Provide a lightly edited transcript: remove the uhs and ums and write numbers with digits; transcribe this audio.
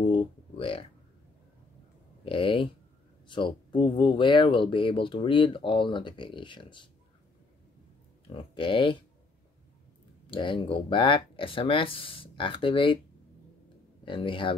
Wear. Okay, so Poovu Wear will be able to read all notifications. Okay, then go back, SMS, activate, and we have